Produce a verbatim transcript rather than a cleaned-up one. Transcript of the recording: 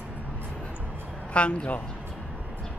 판교.